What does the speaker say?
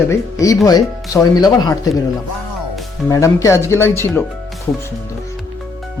যাবে এই ভয়ে সবাই মিলে আবার হাঁটতে বেরোলাম। ম্যাডামকে আজকে লাগছিল খুব সুন্দর।